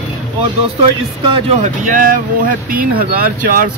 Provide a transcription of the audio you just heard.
और दोस्तों, इसका जो हदिया है वो है 3400।